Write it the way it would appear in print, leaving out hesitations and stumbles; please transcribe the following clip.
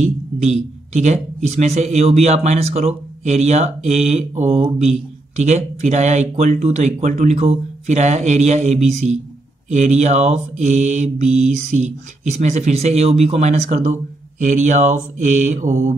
D, ठीक है। इसमें से AOB आप माइनस करो, एरिया AOB, ठीक है। फिर आया इक्वल टू, तो इक्वल टू लिखो। फिर आया area ABC, area of ABC, इसमें से फिर से AOB को माइनस कर दो, area of AOB।